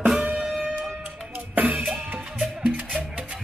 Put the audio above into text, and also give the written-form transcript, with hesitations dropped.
(no speech)